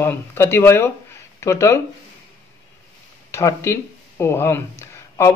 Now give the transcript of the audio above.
कति भयो total? 13 ohm. अब।